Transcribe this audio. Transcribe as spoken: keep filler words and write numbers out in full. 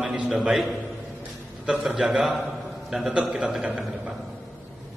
Ini sudah baik, tetap terjaga dan tetap kita tingkatkan ke depan.